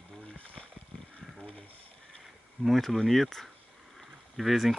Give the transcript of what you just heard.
Muito bonito. De vez em